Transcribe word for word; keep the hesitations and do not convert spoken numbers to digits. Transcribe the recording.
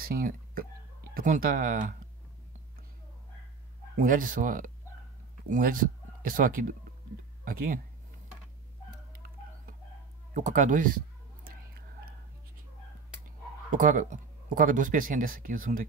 Assim, eu, eu contar um L E D só, um L E D é só aqui, aqui. Eu colocar dois, eu coloco, eu coloco duas pecinhas dessa aqui junto aqui.